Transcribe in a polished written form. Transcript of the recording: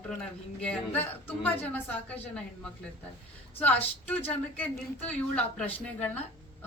ನಾವ್ ಹಿಂಗೆ ಅಂತ ತುಂಬಾ ಜನ, ಸಾಕಷ್ಟು ಜನ ಹೆಣ್ಮಕ್ಳು ಇರ್ತಾರೆ. ಸೊ ಅಷ್ಟು ಜನಕ್ಕೆ ನಿಂತು ಇವಳು ಆ ಪ್ರಶ್ನೆಗಳನ್ನ.